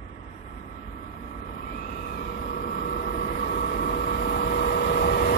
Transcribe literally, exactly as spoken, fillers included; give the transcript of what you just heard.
(no speech)